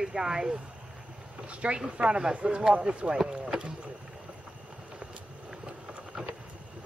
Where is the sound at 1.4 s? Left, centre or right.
Right.